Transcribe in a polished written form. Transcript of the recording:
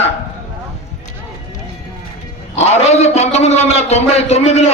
ఆ రోజు 1999లో.